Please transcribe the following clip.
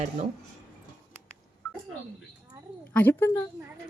അതിപ്പോ എന്താ?